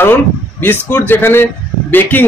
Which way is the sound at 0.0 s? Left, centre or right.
Left.